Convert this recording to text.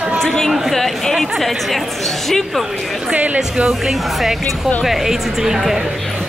Drinken, eten. Het is echt super weird. Oké, let's go. Klinkt perfect. Gokken, eten, drinken.